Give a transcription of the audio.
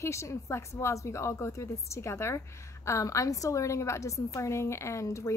Patient and flexible as we all go through this together. I'm still learning about distance learning and ways.